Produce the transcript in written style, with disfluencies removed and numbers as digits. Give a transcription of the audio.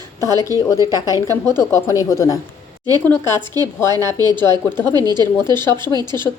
তাহলে কি ওদের টাকা ইনকাম হতো? কখনোই হতো না। যে কোনো কাজকে ভয় না পেয়ে জয় করতে হবে। নিজের মধ্যে সবসময় ইচ্ছে শক্তি।